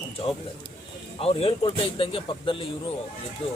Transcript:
ಜವಾಬ್ದಾರಿ. ಅವ್ರು ಹೇಳ್ಕೊಳ್ತಾ ಇದ್ದಂಗೆ ಪಕ್ಕದಲ್ಲಿ ಇವರು ಎದ್ದು.